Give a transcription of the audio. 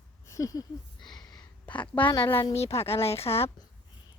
ผักบ้านอลันมีผักอะไรครับ?